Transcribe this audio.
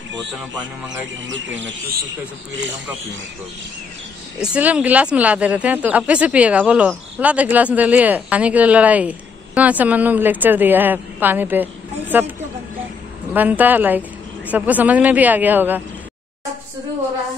बोतल में पानी मंगाई कि हम भी पियेंगे, चुस चुस कैसे पी रही, हम का पियेंगे इसको? इसलिए हम गिलास में ला दे रहे थे, तो अब कैसे पिएगा बोलो? ला दे गिलास में लिए। पानी के लिए लड़ाई। इतना अच्छा मन्नू लेक्चर दिया है पानी पे, सब बनता है लाइक, सबको समझ में भी आ गया होगा। अब शुरू हो रहा।